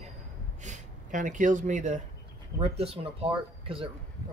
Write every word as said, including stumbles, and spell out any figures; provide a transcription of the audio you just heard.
Kind of kills me to rip this one apart because it